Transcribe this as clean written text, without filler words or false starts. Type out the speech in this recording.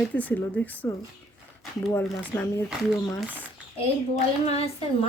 ছিল দেখছো, বোয়াল মাছ, লামিয়ার প্রিয় মাছ। এই বোয়াল মাছের।